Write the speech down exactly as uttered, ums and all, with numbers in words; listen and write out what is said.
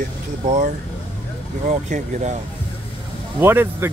Get to the bar, the oil can't get out. What is the